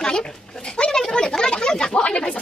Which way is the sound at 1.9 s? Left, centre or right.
Left.